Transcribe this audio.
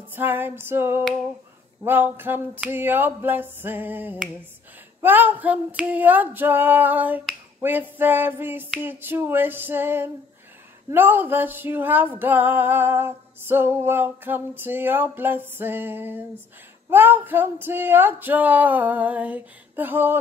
Time, so welcome to your blessings. Welcome to your joy with every situation. Know that you have God. So welcome to your blessings. Welcome to your joy. The whole.